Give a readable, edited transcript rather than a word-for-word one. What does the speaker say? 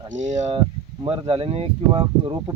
आणि मर झाल्याने किंवा रोप.